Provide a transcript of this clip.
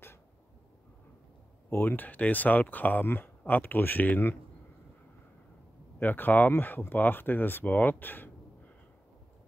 Und deshalb kam Abdruschin. Er kam und brachte das Wort.